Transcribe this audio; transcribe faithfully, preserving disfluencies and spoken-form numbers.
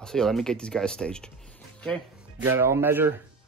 So yeah, let me get these guys staged. Okay, got it all measured.